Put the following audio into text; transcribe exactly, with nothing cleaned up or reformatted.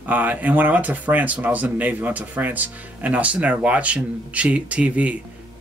Uh, and when I went to France, when I was in the Navy, I went to France, and I was sitting there watching T V.